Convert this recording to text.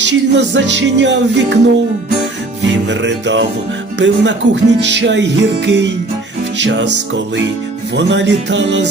Щільно зачиняв вікно. Він ридав, пив на кухні чай гіркий, в час, коли вона літала.